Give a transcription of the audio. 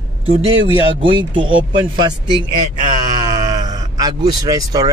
Today we are going to open fasting at Agus Restaurant.